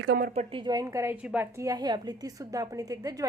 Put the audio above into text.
कमरपट्टी join करायची बाकी आहे आपली, ती सुद्धा आपण इथे एकदा जॉईन.